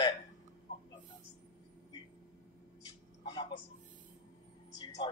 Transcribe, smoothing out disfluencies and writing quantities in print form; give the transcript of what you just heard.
I'm not Muslim. So you're talking.